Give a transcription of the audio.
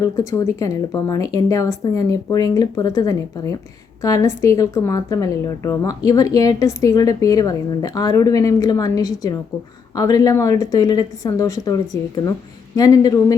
ചോദിക്കാൻ എളുപ്പമാണ്. എന്റെ അവസ്ഥ ഞാൻ എപ്പോഴെങ്കിലും പുറത്തു തന്നെ പറയും. കാരണം സ്ത്രീകൾക്ക് മാത്രമല്ലല്ലോ ട്രോമ. ഇവർ 7-8 സ്ത്രീകളുടെ പേര് പറയുന്നുണ്ട്. ആരോട് വേണമെങ്കിലും അന്വേഷിച്ചു നോക്കൂ. അവരെല്ലാം അവരുടെ തൊഴിലിടത്തിൽ സന്തോഷത്തോടെ ജീവിക്കുന്നു. ഞാൻ എന്റെ റൂമിൽ.